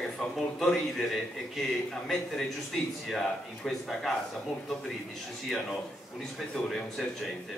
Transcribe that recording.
Che fa molto ridere è che a mettere giustizia in questa casa molto british siano un ispettore e un sergente.